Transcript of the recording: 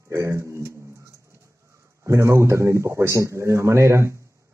A mí no me gusta que un equipo juegue siempre de la misma manera.